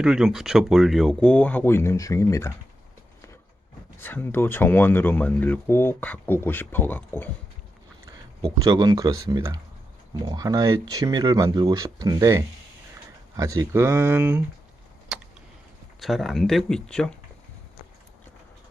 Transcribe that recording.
를 좀 붙여보려고 하고 있는 중입니다. 산도 정원으로 만들고 가꾸고 싶어 갖고 목적은 그렇습니다. 뭐 하나의 취미를 만들고 싶은데 아직은 잘 안 되고 있죠.